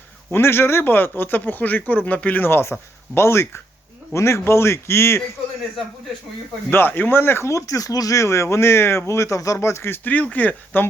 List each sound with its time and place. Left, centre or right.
0.3 s speech: left
6.7 s speech: left